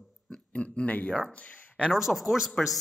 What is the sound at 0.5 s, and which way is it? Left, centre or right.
Speech, left.